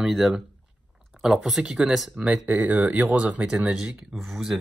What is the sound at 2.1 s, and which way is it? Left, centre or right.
Speech, right.